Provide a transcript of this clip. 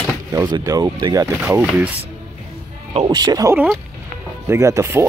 Those are dope. They got the Kobe's. Oh shit, hold on. They got the 4.